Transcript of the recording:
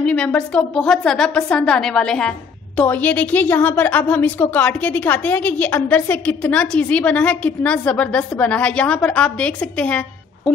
Members को बहुत ज़्यादा पसंद आने वाले हैं। तो ये देखिए यहाँ पर अब हम इसको काट के दिखाते हैं कि ये अंदर से कितना चीज़ी बना है, कितना ज़बरदस्त बना है। यहाँ पर आप देख सकते हैं।